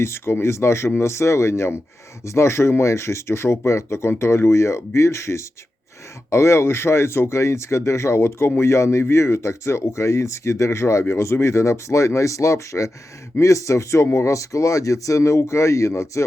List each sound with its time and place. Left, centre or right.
0.0 s speech: left